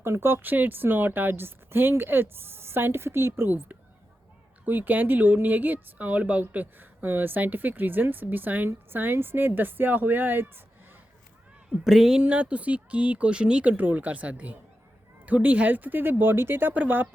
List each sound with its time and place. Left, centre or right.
0.0 s speech: right
11.9 s speech: centre
12.2 s speech: centre